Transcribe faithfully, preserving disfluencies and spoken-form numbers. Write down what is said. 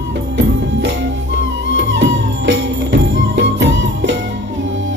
(no speech)